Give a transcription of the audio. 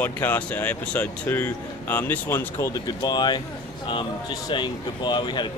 Podcast, episode 2. This one's called The Goodbye. Just saying goodbye. We had a